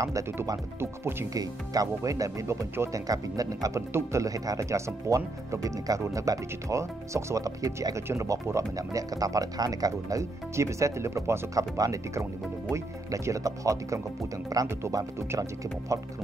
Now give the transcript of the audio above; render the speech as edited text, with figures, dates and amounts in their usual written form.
ដែលទទួលបានពិន្ទុខ្ពស់ជាងគេ។ ការវាស់វែងដែលមានបូកបញ្ចូលទាំងការពិនិត្យនិងឲ្យពិន្ទុទៅលើហេដ្ឋារចនាសម្ព័ន្ធ របៀបនៃការរស់នៅបែប Digital សុខសុវត្ថិភាពជាឯកជនរបស់ពលរដ្ឋម្នាក់ៗ កត្តាបរិស្ថាននៃការរស់នៅ ជាពិសេសទៅលើប្រព័ន្ធសុខាភិបាលនៃទីក្រុងនីមួយៗ ដែលជាលទ្ធផលទីក្រុងកំពូលទាំង5ទទួលបានពិន្ទុច្រើនជាងគេបំផុត។